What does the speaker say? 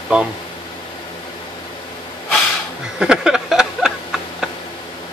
Thumb.